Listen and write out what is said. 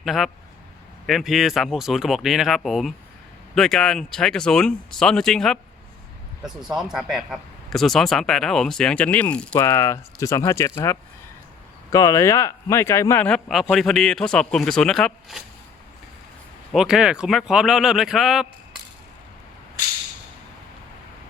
นะครับ MP 360กระบอกนี้นะครับผม ด้วยการใช้กระสุนซ้อนจริงครับ กระสุนซ้อม 38 ครับ กระสุนซ้อม 38 นะครับผมเสียงจะนิ่มกว่าจุด357 นะครับ ก็ระยะไม่ไกลมากนะครับ เอาพอดีพอดีทดสอบกลุ่มกระสุนนะครับ โอเค คุณแม็กพร้อมแล้วเริ่มเลยครับ